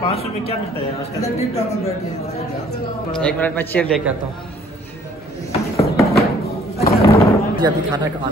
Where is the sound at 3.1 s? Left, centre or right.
Centre.